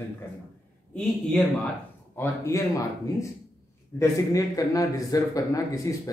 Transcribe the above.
करना। ई year mark और ear mark means designate करना, रिजर्व करना किसी।